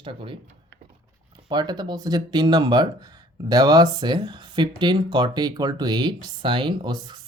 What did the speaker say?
চেষ্টা করি। পরেরটাতে বলছে যে 3 নাম্বার দেওয়া আছে 15 cot A equal to 8 sine O.